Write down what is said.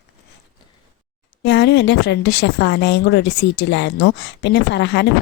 ഞാനും എന്റെ ഫ്രണ്ട് ഷെഫാനയും കൂടെ ഒരു സീറ്റിലായിരുന്നു. പിന്നെ ഫർഹാനും.